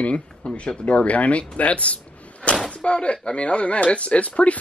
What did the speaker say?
Let me shut the door behind me. That's about it. I mean, other than that, it's pretty